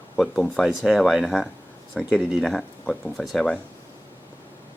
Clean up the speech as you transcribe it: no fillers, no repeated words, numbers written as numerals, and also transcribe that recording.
กดปุ่มไฟแช่ไว้นะฮะ สังเกตดีๆนะฮะ กดปุ่มไฟแช่ไว้